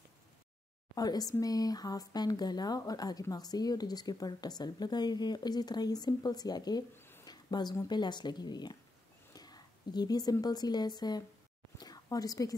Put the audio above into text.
और इसमें half pan गला और आगे मगज़ी और जिसके ऊपर टसल लगाई हुई है। इसी तरह ये सिंपल सी आगे बाजुओं पे लेस लगी हुई है। ये भी सिंपल सी लेस है और इस पर।